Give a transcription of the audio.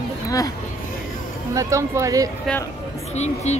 On attend pour aller faire Slinky.